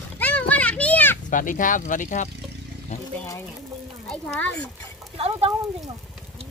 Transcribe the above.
ได้មកអ្នកនេះ สวัสดีครับ สวัสดีครับ អីច្រើនអត់ទៅហុំតិចមក។